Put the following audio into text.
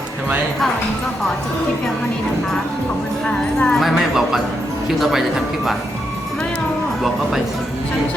ทำไม ค่ะวันนี้ก็ขอจบคลิปเพียงเท่านี้นะคะ ขอบคุณค่ะ บ๊ายบาย ไม่บอกก่อนคลิปต่อไปจะทำคลิปหวาน ไม่เอา บอกเข้าไปสิ ฉัน